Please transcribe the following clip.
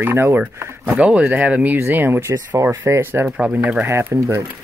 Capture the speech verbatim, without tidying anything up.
You know, or my goal is to have a museum, which is far-fetched. That'll probably never happen, but.